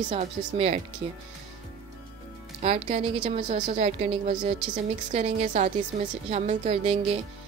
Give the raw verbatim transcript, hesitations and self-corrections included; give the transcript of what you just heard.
हिसाब से इसमें ऐड किया। ऐड करने की चम्मच soya sauce add करने के बाद इसे अच्छे से मिक्स करेंगे। साथ ही इसमें शामिल कर देंगे।